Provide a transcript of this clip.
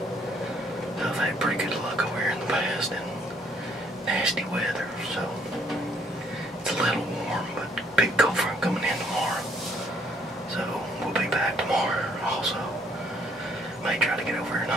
I've had pretty good luck over here in the past in nasty weather, so it's a little warm, but big cold front coming in tomorrow. So we'll be back tomorrow also. May try to get over here and